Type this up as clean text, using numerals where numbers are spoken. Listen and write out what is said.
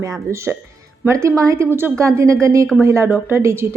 આવ્યું છે. મળતી માહિતી મુજબ, ગાંધીનગરની એક મહિલા ડોક્ટર ડિજિટલ.